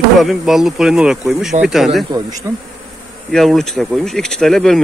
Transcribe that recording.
Abim ballı polenli olarak koymuş. Bir tane de koymuştum. Yavrulu çıta koymuş. İki çıtayla bölme.